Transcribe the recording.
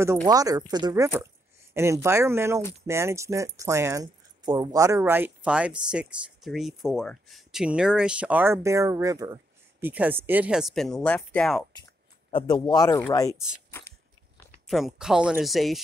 The water for the river, an environmental management plan for Water Right 5634 to nourish our Bear River because it has been left out of the water rights from colonization.